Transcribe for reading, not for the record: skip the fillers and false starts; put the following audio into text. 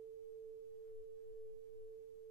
(no speech)